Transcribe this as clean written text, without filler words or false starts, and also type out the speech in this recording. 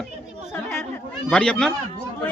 বাড়ি আপনার?